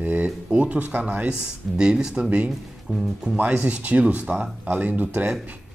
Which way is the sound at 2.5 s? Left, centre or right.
Centre.